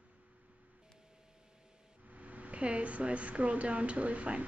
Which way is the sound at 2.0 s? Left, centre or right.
Right.